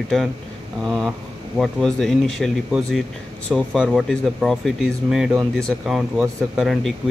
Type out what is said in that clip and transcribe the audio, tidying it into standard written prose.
Return, what was the initial deposit so far, what is the profit is made on this account, what's the current equity.